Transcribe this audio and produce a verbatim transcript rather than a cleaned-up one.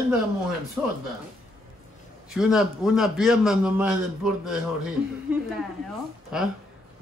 Mujer sota. Si una, una pierna nomás es del porte de Jorgito. Claro. ¿Ah?